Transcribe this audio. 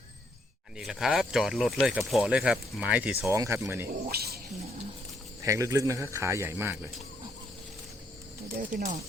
อันนี้แหละครับ จอดรถเลยครับพอเลยครับ ไม้ที่สองครับมือนี้ แทงลึกๆนะครับขาใหญ่มากเลย เด้อพี่น้อง